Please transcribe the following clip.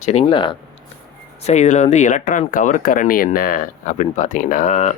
சரிங்களா? ஸோ இதில் வந்து எலக்ட்ரான் கவர் கரணி என்ன அப்படின்னு பார்த்தீங்கன்னா,